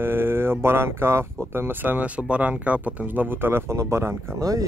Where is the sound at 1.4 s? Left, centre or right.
Right.